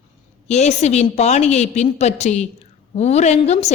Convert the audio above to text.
இயேசுவின் பாணியை பின்பற்றி ஊரெங்கும்.